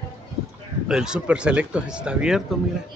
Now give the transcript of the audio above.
El Súper Selectos está abierto, mire.